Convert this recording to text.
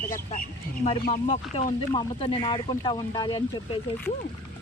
మరి మా అమ్మ ఒక్కతే ఉంది, మా అమ్మతో నేను ఆడుకుంటా ఉండాలి అని చెప్పేసి.